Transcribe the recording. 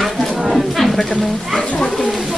Otra que me gusta.